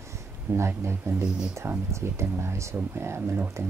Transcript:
អំណាចនៃពន្លឺនៃធម្មជាតិទាំងឡាយ សូមឲ្យអមនុស្សទាំង